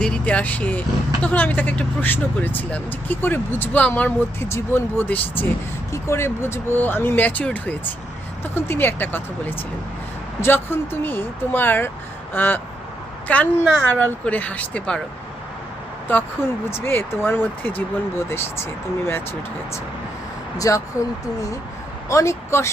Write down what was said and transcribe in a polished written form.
দেরিতে আসে, তখন আমি তাকে একটা প্রশ্ন করেছিলাম যে কি করে বুঝবো আমার মধ্যে জীবনবোধ এসেছে, কি করে বুঝবো আমি ম্যাচিউরড হয়েছি। তখন তিনি একটা কথা বলেছিলেন, যখন তুমি তোমার কান্না আড়াল করে হাসতে পারো তখন বুঝবে তোমার মধ্যে জীবনবোধ এসেছে, তুমি ম্যাচিউরড হয়েছো। যখন তুমি অনেক কষ্ট